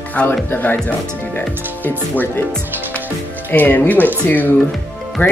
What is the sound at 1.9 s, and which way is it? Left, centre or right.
Speech, left.